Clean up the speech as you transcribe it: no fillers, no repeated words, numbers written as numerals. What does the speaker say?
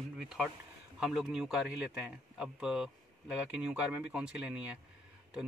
We thought हम लोग new car ही लेते हैं। अब लगा कि न्यू कार में भी कौन सी लेनी है, तो।